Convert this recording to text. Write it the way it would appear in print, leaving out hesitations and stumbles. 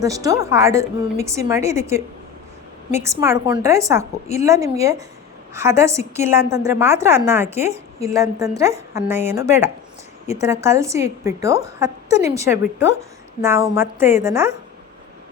ಆದಷ್ಟು ಹಾಡು ಮಿಕ್ಸಿ ಮಾಡಿ ಇದಕ್ಕೆ ಮಿಕ್ಸ್ ಮಾಡಿಕೊಂಡ್ರೆ ಸಾಕು. ಇಲ್ಲ ನಿಮಗೆ ಹದ ಸಿಕ್ಕಿಲ್ಲ ಅಂತಂದರೆ ಮಾತ್ರ ಅನ್ನ ಹಾಕಿ, ಇಲ್ಲ ಅಂತಂದರೆ ಅನ್ನ ಏನು ಬೇಡ. ಈ ಥರ ಕಲಸಿ ಇಟ್ಬಿಟ್ಟು 10 ನಿಮಿಷ ಬಿಟ್ಟು ನಾವು ಮತ್ತೆ ಇದನ್ನು.